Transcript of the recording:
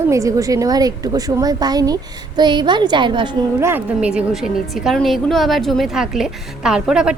মেজে ঘষে নেওয়ার একটুকু সময় পাইনি। তো এইবার চায়ের বাসনগুলো একদম মেজে ঘষে নিচ্ছি, কারণ এগুলো আবার জমে থাকলে তারপর আবার।